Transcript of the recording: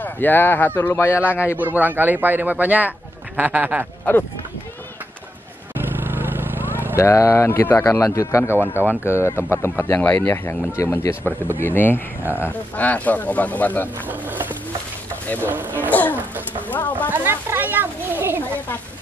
Ya, hatur lumayan lah ngahibur murangkalih, Pak, ini mah, Pak, nya. Aduh. Dan kita akan lanjutkan, kawan-kawan, ke tempat-tempat yang lain ya, yang mencil-mencil seperti begini. Nah, sok obat-obatan. Bu. Anak raya.